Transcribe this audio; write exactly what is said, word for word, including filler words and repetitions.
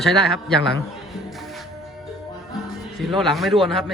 ใช้ได้ครับยางหลัง ซีลล้อหลังไม่รั่วนะครับ